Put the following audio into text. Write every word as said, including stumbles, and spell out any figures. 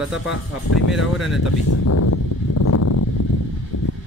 La tapa a primera hora en el tapista.